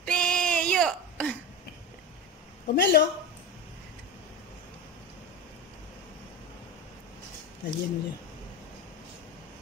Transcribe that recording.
Peyo. Comelo. Está lleno ya.